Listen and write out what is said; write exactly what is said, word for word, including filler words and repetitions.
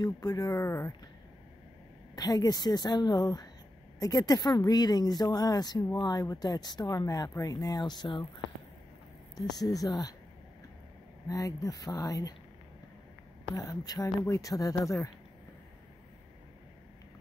Jupiter or Pegasus. I don't know. I get different readings. Don't ask me why with that star map right now. So this is a uh, magnified, but I'm trying to wait till that other.